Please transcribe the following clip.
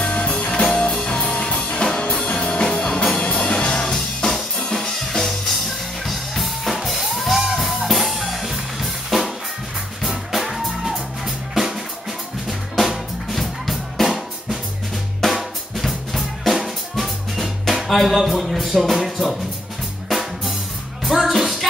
I love when you're so mental. Virgil Scott.